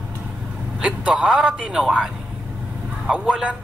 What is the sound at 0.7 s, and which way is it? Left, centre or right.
A man's voice, centre.